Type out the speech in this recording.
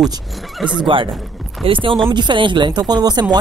Esses guarda. Eles têm um nome diferente, galera. Então quando você morre,